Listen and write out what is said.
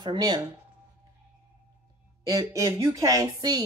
From them. If you can't see,